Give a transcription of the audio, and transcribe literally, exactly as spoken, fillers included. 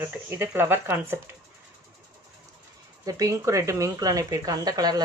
இருக்குது. இது flower concept. இந்த பிங்க் ரெட்டு மிங்க்லான எப்படி இருக்குது அந்த கலரில்.